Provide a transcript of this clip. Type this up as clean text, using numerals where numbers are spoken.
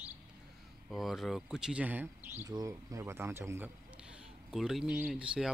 और कुछ चीज़ें हैं जो मैं बताना चाहूँगा। कोलरी में जैसे आप।